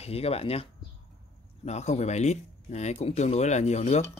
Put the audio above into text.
các bạn nhé. Đó, 0,7 lít. Đấy, cũng tương đối là nhiều nước.